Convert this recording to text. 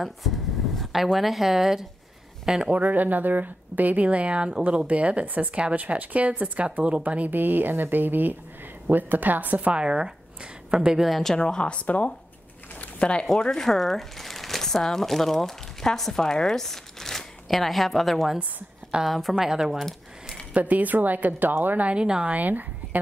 I went ahead and ordered another Babyland little bib. It says Cabbage Patch Kids. It's got the little bunny bee and the baby with the pacifier from Babyland General Hospital. But I ordered her some little pacifiers, and I have other ones for my other one. But these were like $1.99, and